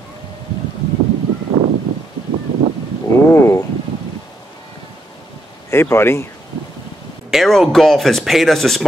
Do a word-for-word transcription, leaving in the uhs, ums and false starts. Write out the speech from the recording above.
Ooh. Hey, buddy. AeroGolf has paid us a sponsor.